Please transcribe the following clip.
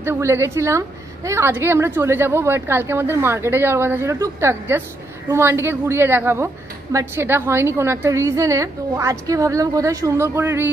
ভুলে গেছিলাম, তাই আজকেই আমরা চলে যাব। বাট কালকে আমাদের মার্কেটে যাওয়ার কথা ছিল, টুকটাক জাস্ট রুমান্ডিকে ঘুরিয়ে দেখাবো, বাট সেটা হয়নি কোনো একটা রিজনে। তো আজকে ভাবলাম কোথায় সুন্দর করে।